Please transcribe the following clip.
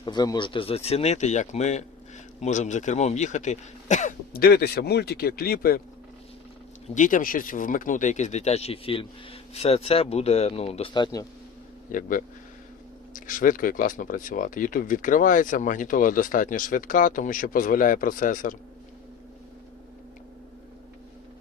Ви можете зацінити, як ми можемо за кермом їхати, дивитися мультики, кліпи, дітям щось вмикнути, якийсь дитячий фільм. Все це буде, ну, достатньо якби швидко і класно працювати. YouTube відкривається, магнітола достатньо швидка, тому що дозволяє процесор.